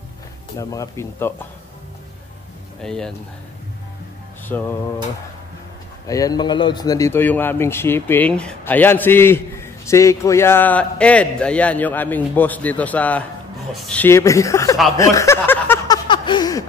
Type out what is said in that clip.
Na mga pinto. Ayan. So, ayan mga lods, nandito yung aming shipping. Ayan si Kuya Ed. Ayan yung aming boss dito sa shipping. Sabot.